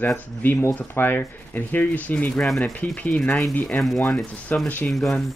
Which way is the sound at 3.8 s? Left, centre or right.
Centre.